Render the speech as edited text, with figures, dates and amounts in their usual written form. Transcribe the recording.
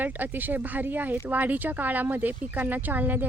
अतिशय भारी आहेत. वाढीच्या काळामध्ये पिकांना चालना.